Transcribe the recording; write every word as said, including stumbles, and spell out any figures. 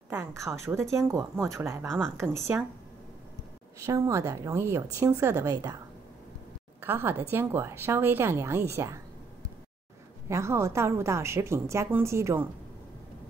但烤熟的坚果磨出来往往更香，生磨的容易有青涩的味道。烤好的坚果稍微晾凉一下，然后倒入到食品加工机中。